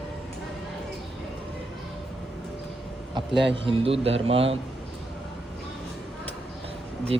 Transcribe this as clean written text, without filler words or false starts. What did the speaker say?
आपल्या हिंदू धर्मात जी.